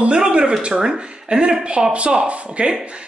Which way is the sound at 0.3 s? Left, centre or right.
Right.